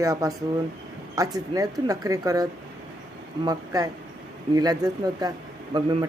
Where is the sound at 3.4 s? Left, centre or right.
Centre.